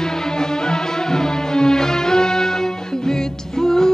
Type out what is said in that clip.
بتفوت.